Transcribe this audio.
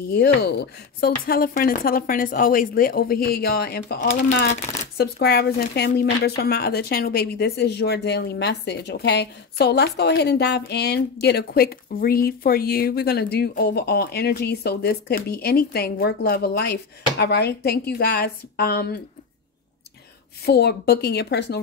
You. So tell a friend and tell a friend. It's always lit over here, y'all. And for all of my subscribers and family members from my other channel, baby, this is your daily message, okay? So let's go ahead and dive in, get a quick read for you. We're going to do overall energy. So this could be anything, work, love, or life. All right. Thank you guys for booking your personal